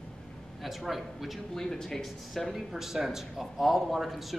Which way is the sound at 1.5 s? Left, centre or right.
Centre.